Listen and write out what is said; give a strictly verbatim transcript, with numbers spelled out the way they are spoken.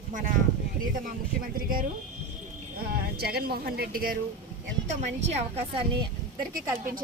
మన ప్రియతమ ముఖ్యమంత్రి గారు ఆ, జగన్మోహన్ రెడ్డి గారు ఎంతో మంచి అవకాశాన్ని అందరికీ కల్పించారు.